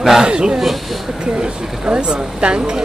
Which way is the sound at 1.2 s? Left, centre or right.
Right.